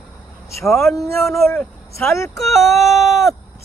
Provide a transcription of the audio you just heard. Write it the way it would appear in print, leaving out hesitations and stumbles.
천년을 살 것.